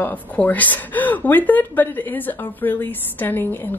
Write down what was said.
Of course, with it, but it is a really stunning and